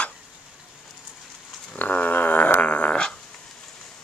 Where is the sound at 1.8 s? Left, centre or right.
Left.